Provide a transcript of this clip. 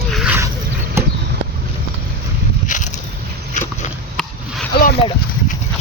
Hello Dada.